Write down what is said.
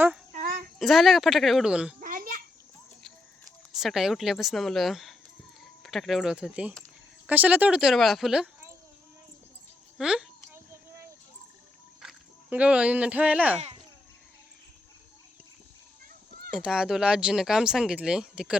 झालं का फटाकडे उडवून? सकाळी उठल्यापासून मुलं फटाकडे उडवत होती. कशाला तोडतोय रे बाळा फुलं? हं? गवळणीनं ठेवायला. आता आदोला आजीनं काम सांगितले ते कर.